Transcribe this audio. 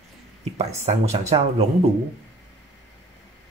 130，我想一下，熔炉。